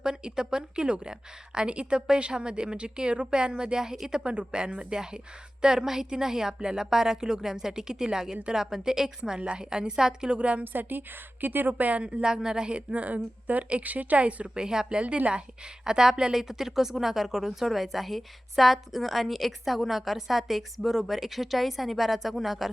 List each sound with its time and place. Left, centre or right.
0.0 s a woman's voice: centre
4.2 s a woman's voice: right
10.3 s a woman's voice: right
10.6 s a woman's voice: right
11.7 s a woman's voice: right
12.2 s a woman's voice: centre
12.9 s a woman's voice: right; by 15.0 s centre
15.0 s a woman's voice: right
15.3 s a woman's voice: right; by 22.7 s centre